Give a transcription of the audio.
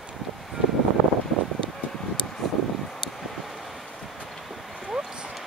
Oops.